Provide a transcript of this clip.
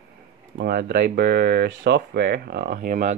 Mga driver software, yung mga